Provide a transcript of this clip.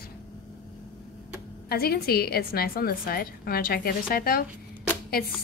As you can see, it's nice on this side. I'm gonna check the other side though. It's